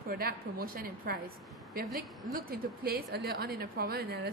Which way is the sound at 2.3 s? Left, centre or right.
Right.